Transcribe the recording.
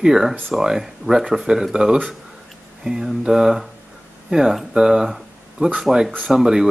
Here, so I retrofitted those, and yeah, looks like somebody